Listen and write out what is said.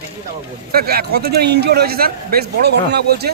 Sir, কতজন injured হয়েছে sir? বেশ বড় ঘটনা বলছে।